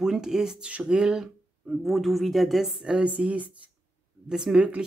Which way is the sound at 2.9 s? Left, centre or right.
Centre.